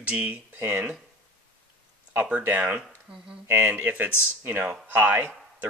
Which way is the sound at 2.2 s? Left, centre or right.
Right.